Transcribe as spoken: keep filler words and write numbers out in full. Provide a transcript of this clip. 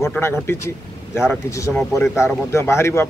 ଘଟଣା ଘଟିଛି, ଯାହାର କିଛି ସମୟ ପରେ ତାର ମଧ୍ୟ ବାହାରିବ।